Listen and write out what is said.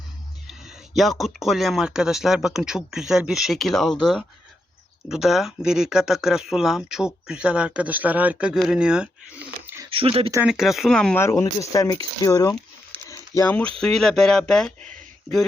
Yakut kolyem arkadaşlar. Bakın çok güzel bir şekil aldı. Bu da Verigata Crassulam. Çok güzel arkadaşlar. Harika görünüyor. Şurada bir tane krasulam var. Onu göstermek istiyorum. Yağmur suyuyla beraber.